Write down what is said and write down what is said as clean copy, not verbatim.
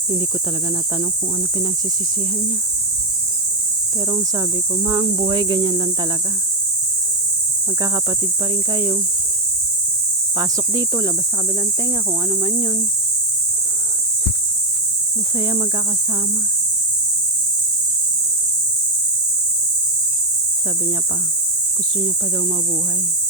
Hindi ko talaga natanong kung ano pinagsisisihan niya. Pero ang sabi ko, ma, ang buhay ganyan lang talaga. Magkakapatid pa rin kayo. Pasok dito, labas sa kabilang tenga, kung ano man yun. Masaya magkakasama. Sabi niya pa, gusto niya pa daw mabuhay.